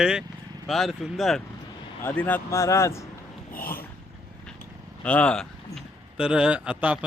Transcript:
फार सुंदर आदिनाथ महाराज. हा, तर आता आपण.